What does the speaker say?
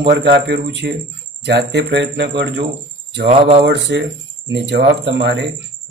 Homework આપેલું છે, જાતે પ્રયત્ન કરજો, જવાબ આવડશે ને જવાબ તમારે.